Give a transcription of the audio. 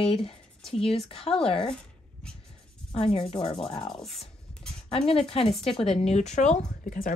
To use color on your adorable owls. I'm going to kind of stick with a neutral because our